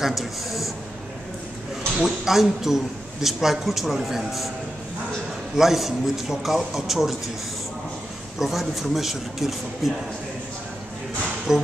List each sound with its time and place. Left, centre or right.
0.0 s a sound: centre
2.0 s a man's voice: centre
5.6 s a man's voice: centre
8.4 s a man's voice: centre
11.5 s speech: centre